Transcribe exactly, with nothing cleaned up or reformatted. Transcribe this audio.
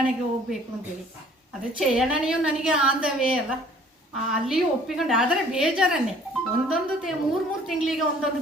ಹೋಗಬೇಕು ಅಂತೇಳಿ. ಅದು ಚೇಯಣನೆಯು ನನಗೆ ಆಂದವೇ ಅಲ್ಲ, ಆ, ಅಲ್ಲಿಯೂ ಒಪ್ಪಿಕೊಂಡೆ. ಆದರೆ ಬೇಜಾರನ್ನೇ, ಒಂದೊಂದು ತಿ ಮೂರು ಮೂರು ತಿಂಗಳಿಗೆ ಒಂದೊಂದು.